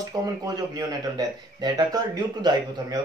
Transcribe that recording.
Common cause of neonatal death that occur due to the hypothermia.